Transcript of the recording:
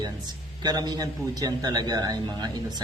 Karamihan po dyan talaga ay mga inosente.